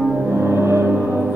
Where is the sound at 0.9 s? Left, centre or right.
Right.